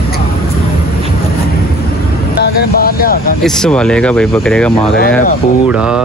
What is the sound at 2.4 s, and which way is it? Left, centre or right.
Vehicle, left.